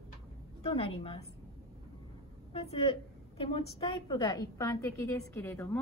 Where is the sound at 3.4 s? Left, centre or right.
Left.